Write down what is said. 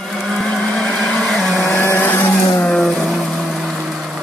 (no speech)